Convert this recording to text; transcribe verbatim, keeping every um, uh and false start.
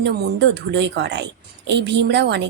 মুন্ড ধুলোয় গড়ায়। এই ভীমরাও অনেক।